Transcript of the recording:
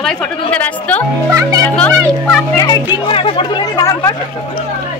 সবাই ফটো তুলতে ব্যস্ত, দেখো।